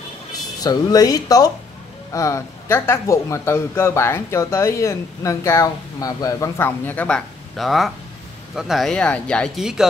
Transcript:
Xử lý tốt các tác vụ mà từ cơ bản cho tới nâng cao mà về văn phòng nha các bạn. Đó, có thể giải trí cơ.